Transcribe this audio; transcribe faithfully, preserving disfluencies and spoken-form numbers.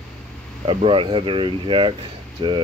I brought Heather and Jack to